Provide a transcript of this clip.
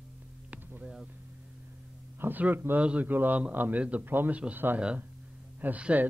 Hazrat Mirza Ghulam Ahmad, the Promised Messiah, has said